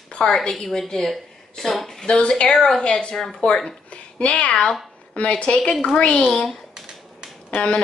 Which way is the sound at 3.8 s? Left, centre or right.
Left.